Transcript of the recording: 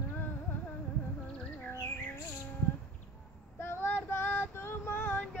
Dağlarda duman.